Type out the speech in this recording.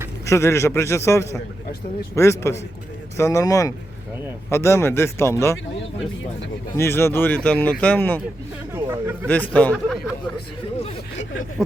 Що ти, Ріша, причесався? Виспався? Все нормально? А де ми? Десь там, так? Да? Ніч на дворі темно-темно. Десь там.